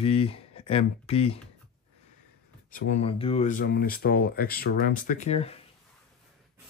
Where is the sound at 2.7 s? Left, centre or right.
Left.